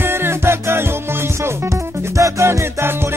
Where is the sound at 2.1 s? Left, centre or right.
Right.